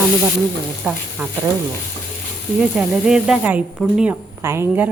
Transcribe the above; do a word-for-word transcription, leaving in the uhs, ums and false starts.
പറഞ്ഞ് കൂട്ടാം, അത്രയേ ഉള്ളൂ. അയ്യോ, ചിലരുടെ കൈപ്പുണ്യം ഭയങ്കര.